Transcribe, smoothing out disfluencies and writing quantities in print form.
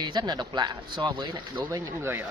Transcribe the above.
Rất là độc lạ so với đối với những người.